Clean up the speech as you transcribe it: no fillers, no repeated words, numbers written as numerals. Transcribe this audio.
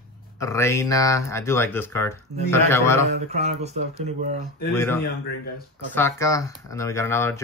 Reina. I do like this card. Sergio Agüero. The Chronicle stuff, Kun Agüero. It is neon green, guys. Okay. Saka, and then we got another.